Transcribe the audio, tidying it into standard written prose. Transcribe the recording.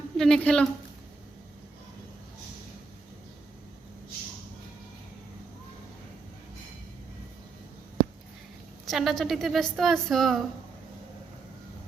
এটা নিয়ে খেলো। চাটাচাটিতে ব্যস্ত আছো?